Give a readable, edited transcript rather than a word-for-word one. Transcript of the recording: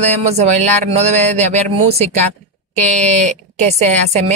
Debemos de bailar, no debe de haber música que se asemeje.